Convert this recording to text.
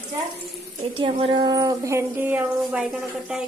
ଏଇଠି ଆମର ଭେଣ୍ଡି ଆଉ ବାଇଗଣ କଟା।